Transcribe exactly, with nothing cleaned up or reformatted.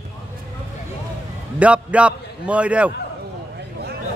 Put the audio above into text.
Đập đập mười đều.